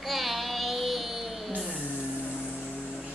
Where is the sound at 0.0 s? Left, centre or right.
Centre.